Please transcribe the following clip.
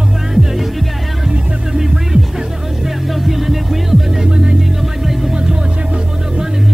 Finder. If you got allergies, step to me real. Strap to unstrap, no killing it will. A day by night, nigga might blaze up a torch and purple the abundance.